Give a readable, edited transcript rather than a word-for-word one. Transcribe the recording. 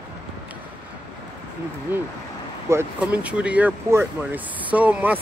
But coming through the airport, man, it's so massive.